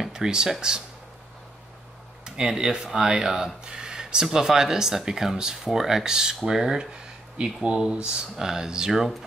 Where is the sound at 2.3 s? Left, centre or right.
Centre.